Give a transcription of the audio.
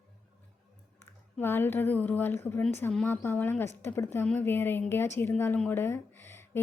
வாழ்கிறது ஒரு வாழ்க்கை ஃப்ரெண்ட்ஸ். அம்மா அப்பாவெல்லாம் கஷ்டப்படுத்தாமல் வேறு எங்கேயாச்சும் இருந்தாலும் கூட.